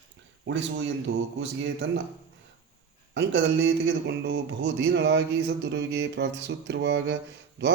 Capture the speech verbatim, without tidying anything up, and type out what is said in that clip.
ಉಳಿಸು ಎಂದು ಕೂಸಿಗೆ ತನ್ನ ಅಂಕದಲ್ಲಿ ತೆಗೆದುಕೊಂಡು ಬಹುದೀನಳಾಗಿ ಸದ್ಗುರುವಿಗೆ ಪ್ರಾರ್ಥಿಸುತ್ತಿರುವಾಗ.